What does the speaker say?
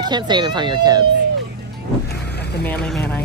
Can't say it in front of your kids. That's the manly man I